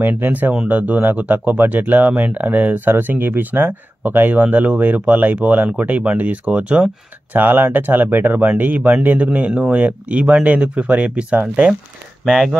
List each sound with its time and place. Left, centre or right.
0.0 s speech: right
12.3 s speech: centre